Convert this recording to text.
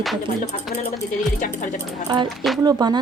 থাকি। আর এগুলো বানানো।